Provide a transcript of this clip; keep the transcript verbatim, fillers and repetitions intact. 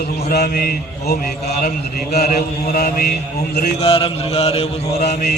उपसंहरामि। ओम एकारं द्रिकारे उपसंहरामि। ओम द्रिकारं द्रिकारे उपसंहरामि।